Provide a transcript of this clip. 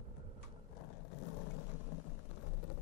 (no speech)